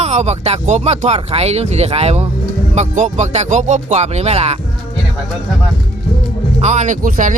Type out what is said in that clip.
เอาบักตากบมาทอดขายจังสิได้ขายบ่บักกบบักตากบอบกรอบนี่แม่ล่ะ นี่ไหนคอยเบิ่งซะก่อน เอาอันนี้กูแสน